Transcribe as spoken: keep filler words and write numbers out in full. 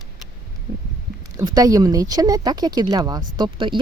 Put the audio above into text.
Втаємничене, так як і для вас. Тобто.